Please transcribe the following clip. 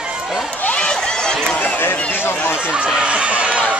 He's on my team, by the way.